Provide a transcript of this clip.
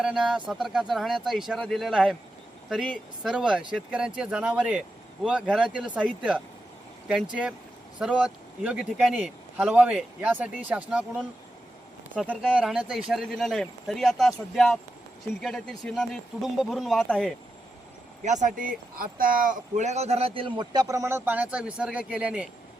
सतर्क राहण्याचा इशारा दिलेला आहे. तरी सर्व शेतकऱ्यांचे जनावरे व घरातील साहित्य त्यांचे सर्व योग्य ठिकाणी हलवावे यासाठी शासनाकडून सतर्क राहण्याचा इशारा दिलेला आहे. तरी आता सध्या शिंदखेड्यातील सीना नदी तुडुंब भरून वाहत आहे. यासाठी आता कोळेगाव धरणातील मोठ्या प्रमाणात पाण्याचा विसर्ग केल्याने.